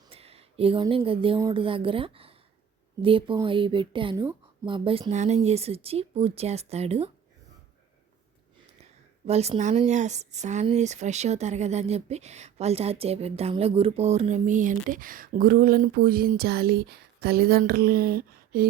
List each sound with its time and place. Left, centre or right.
0.1 s speech: right
9.2 s speech: right